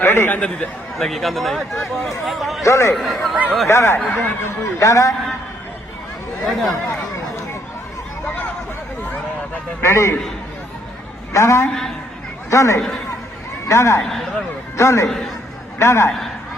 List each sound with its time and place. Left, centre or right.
0.0 s a man's voice: left
0.9 s speech: centre
2.6 s speech: left
2.9 s speech: centre
3.7 s speech: left
6.4 s speech: centre
9.8 s speech: left
11.3 s a man's voice: left
11.6 s speech: centre
12.5 s speech: left
14.1 s speech: centre
14.8 s speech: left